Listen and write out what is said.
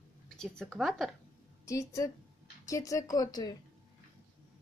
Птица-кватор? Птица Кецакоты.